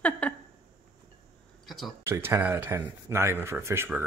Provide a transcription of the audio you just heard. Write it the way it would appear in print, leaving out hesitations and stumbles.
That's all. Actually, 10 out of 10, not even for a fish burger.